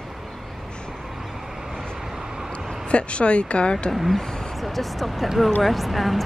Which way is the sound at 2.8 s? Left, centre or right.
Left.